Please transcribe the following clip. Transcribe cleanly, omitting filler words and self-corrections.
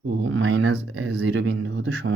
ও -a0 বিন্দু হতে।